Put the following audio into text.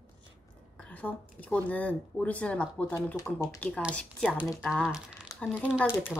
그래서 이거는 오리지널 맛보다는 조금 먹기가 쉽지 않을까 하는 생각이 들어요.